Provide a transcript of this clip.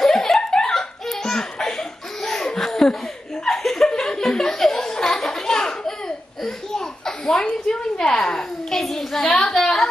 Why are you doing that? Because he's funny.